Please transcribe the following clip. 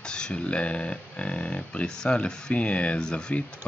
של פריסה לפי זווית.